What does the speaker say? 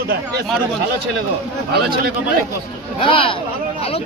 ভালো ছেলে গো, ভালো ছেলে কপালে কষ্ট। হ্যাঁ।